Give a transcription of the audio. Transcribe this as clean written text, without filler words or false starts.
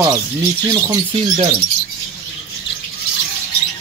250 درهم.